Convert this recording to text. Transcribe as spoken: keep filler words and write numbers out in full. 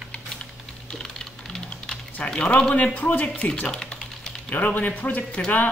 자, 여러분의 프로젝트 있죠? 여러분의 프로젝트가.